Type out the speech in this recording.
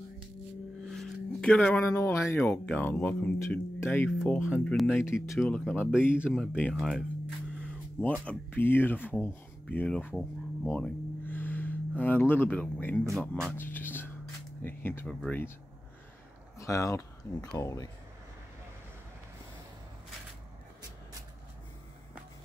G'day one and all, how you all going? Welcome to day 482, looking at my bees and my beehive. What a beautiful, beautiful morning. A little bit of wind, but not much, just a hint of a breeze. Cloud and coldy.